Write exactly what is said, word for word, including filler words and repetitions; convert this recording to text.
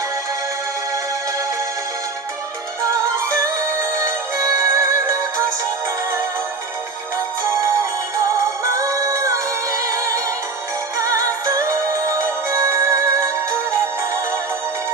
父さんが残した熱い想い、母さんがくれた。